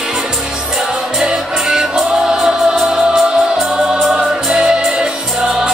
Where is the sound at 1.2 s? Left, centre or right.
Centre.